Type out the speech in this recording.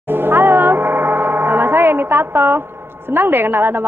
Halo, nama saya Eni Tato. Senang deh kenalan sama